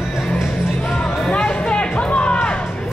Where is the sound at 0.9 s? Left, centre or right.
Left.